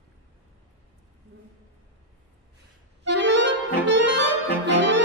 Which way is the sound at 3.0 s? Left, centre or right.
Right.